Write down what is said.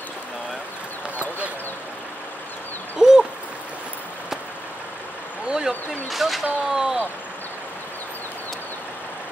나와요? 나오죠, 당연히. 오! 오, 옆에 미쳤다.